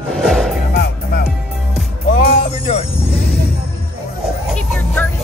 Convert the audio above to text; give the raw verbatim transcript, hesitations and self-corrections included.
I'm out. I'm out. Oh, we're doing. Keep your dirty.